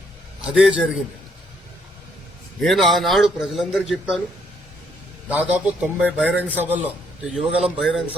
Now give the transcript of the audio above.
అదే జరిగింది. నేను ఆనాడు ప్రజలందరికీ చెప్పాను, దాదాపు 90 బహిరంగ సభల్లో, యువగళం బహిరంగ.